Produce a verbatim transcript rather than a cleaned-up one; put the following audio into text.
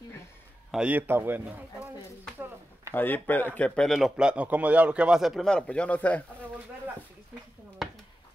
Allí está bueno. Ahí está bueno, solo. Ahí pe que pele los plátanos. ¿Cómo diablo? ¿Qué va a hacer primero? Pues yo no sé. A revolverla.